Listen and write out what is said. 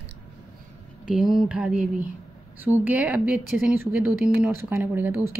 गेहूँ उठा दिए, अभी सूख गए, अभी अच्छे से नहीं सूखे, 2-3 दिन और सुखाना पड़ेगा। तो उसके।